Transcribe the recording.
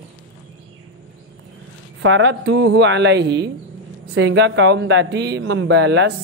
Faradduhu alaihi, sehingga kaum tadi membalas